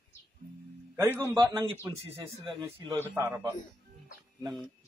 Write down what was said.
ꯀꯔꯤꯒꯨꯝꯕ ꯅꯪꯒꯤ ꯄꯨꯟꯁꯤꯁꯦ ꯁꯤꯗ ꯉꯁꯤ ꯂꯣꯏꯕ ꯇꯥꯔꯕ, ꯅꯪ